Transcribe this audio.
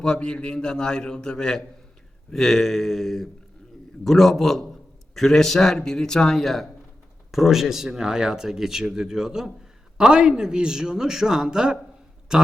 Birliği'nden ayrıldı ve Global, küresel Britanya projesini hayata geçirdi diyordum. Aynı vizyonu şu anda